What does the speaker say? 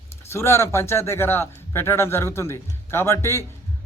సూరారం పంచాయత్ దగ్గర పెట్టడం జరుగుతుంది. కాబట్టి.